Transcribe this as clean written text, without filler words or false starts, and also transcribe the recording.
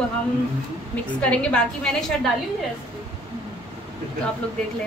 हम मिक्स करेंगे। बाकी मैंने शायद डाली हुई है रेसिपी, तो आप लोग देख लें।